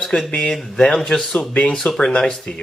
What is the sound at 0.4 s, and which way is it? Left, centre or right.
Speech, left.